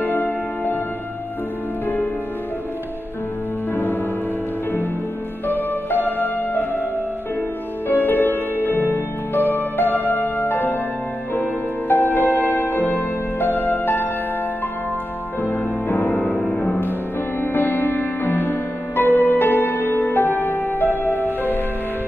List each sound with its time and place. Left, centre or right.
0.0 s music: left
3.7 s music: left
5.5 s music: left
7.9 s music: left
11.9 s music: left
15.4 s music: left
17.4 s music: left